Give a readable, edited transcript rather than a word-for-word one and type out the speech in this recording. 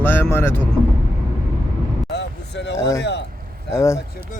Allah'a emanet olun. Ha, bu sene var ya. Sen Evet. kaçırdın.